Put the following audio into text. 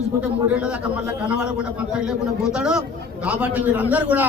చూసుకుంటే 3 ఏళ్ల దాకా మళ్ళీ కనబడకుండా పత్తకు లేకుండా పోతాడు. కాబట్టి మీరందరూ కూడా.